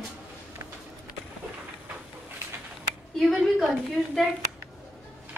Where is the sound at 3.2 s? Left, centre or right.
Centre.